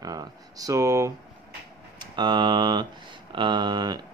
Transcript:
So